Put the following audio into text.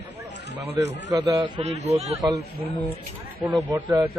আমাদের হুক্কাদা, সমীর ঘোষ, গোপাল মুর্মু, প্রণব ভট্টাচার্য।